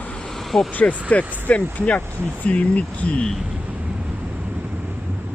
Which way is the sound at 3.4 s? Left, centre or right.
Right.